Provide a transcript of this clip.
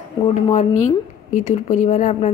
Good morning, গীতুর পরিবারে আপনাদের।